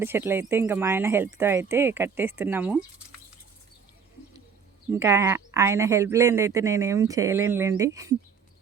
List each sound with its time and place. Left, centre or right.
0.0 s speech: centre
4.9 s speech: centre